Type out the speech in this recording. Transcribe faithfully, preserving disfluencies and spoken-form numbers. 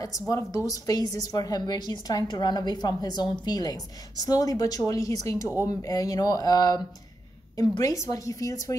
It's one of those phases for him where he's trying to run away from his own feelings. Slowly but surely, he's going to, um, uh, you know, um, embrace what he feels for